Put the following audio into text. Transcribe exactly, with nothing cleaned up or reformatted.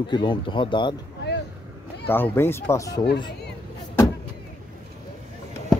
Quilômetro rodado, carro bem espaçoso.